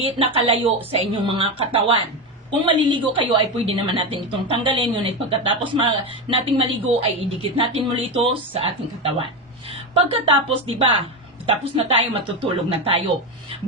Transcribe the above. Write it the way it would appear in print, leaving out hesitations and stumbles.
Nakalayo sa inyong mga katawan. Kung maliligo kayo ay pwede naman natin itong tanggalin, ngunit pagkatapos nating maligo ay idikit natin muli ito sa ating katawan. Pagkatapos, di ba, tapos na tayo, matutulog na tayo.